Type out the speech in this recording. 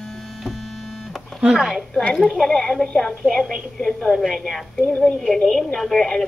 Hi, Glenn, McKenna, and Michelle can't make it to the phone right now. Please leave your name, number, and a